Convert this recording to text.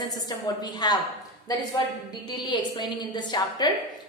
System what we have. That is what detailedly explaining in this chapter.